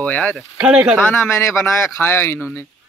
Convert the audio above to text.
यार। खड़े खड़े। खाना मैंने बनाया, खाया इन्होंने।